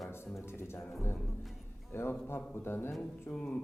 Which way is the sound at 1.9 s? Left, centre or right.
Left.